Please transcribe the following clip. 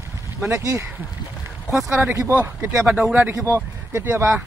মানে কি খোজ কঢ়া দেখিব, কেতিয়াবা দৌৰা দেখিব, কেতিয়াবা।